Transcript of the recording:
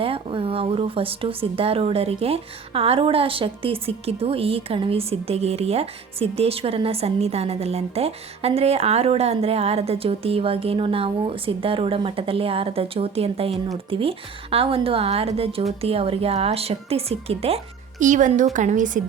ಅವರು ಫಸ್ಟು ಸಿದ್ಧಾರೂಢರಿಗೆ ಆರೂಢ ಶಕ್ತಿ ಸಿಕ್ಕಿದ್ದು ಈ ಕಣವಿ ಸಿದ್ಧಗೇರಿಯ ಸಿದ್ದೇಶ್ವರನ ಸನ್ನಿಧಾನದಲ್ಲಂತೆ. ಅಂದರೆ ಆರೂಢ ಅಂದರೆ ಆರದ ಜ್ಯೋತಿ. ಇವಾಗೇನು ನಾವು ಸಿದ್ಧಾರೂಢ ಮಠದಲ್ಲಿ ಆರದ ಜ್ಯೋತಿ ಅಂತ ಏನು ನೋಡ್ತೀವಿ, ಆ ಒಂದು ಆರದ ಜ್ಯೋತಿ ಅವರಿಗೆ ಆ ಶಕ್ತಿ ಸಿಕ್ಕಿದ್ದೆ ಈ ಒಂದು ಕಣವಿ.